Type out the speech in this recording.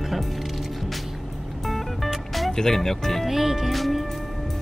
Cup. It's like a milk tea. Wait, can you help me?